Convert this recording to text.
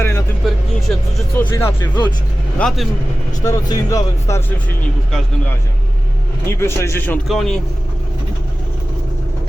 Na tym Perkinsie, czy inaczej, wróć. Na tym czterocylindrowym starszym silniku w każdym razie. Niby 60 koni.